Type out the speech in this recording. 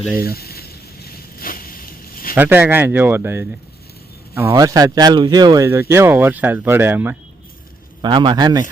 ડાયરો ઘટે કાંઈ જોવો ડાયરે. આમાં વરસાદ ચાલુ છે હોય તો કેવો વરસાદ પડે આમાં, પણ આમાં ખાને.